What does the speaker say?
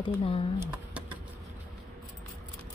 되나.